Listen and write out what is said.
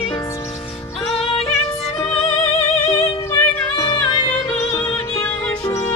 I am strong when I am on your shoulders.